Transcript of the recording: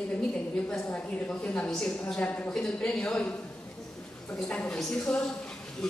Permiten que yo pueda estar aquí recogiendo a mis hijos, o sea, recogiendo el premio hoy, porque están con mis hijos.